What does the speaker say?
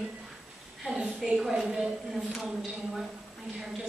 Had to fight quite a bit in the film between what my character's